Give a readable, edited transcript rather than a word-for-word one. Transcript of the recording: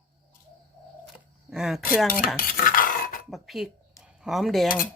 เครื่องค่ะ บักพริก หอมแดง